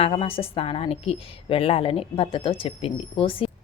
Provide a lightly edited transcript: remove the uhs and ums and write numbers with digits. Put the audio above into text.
మాఘమాస స్నానానికి వెళ్ళాలని భర్తతో చెప్పింది. ఓసి.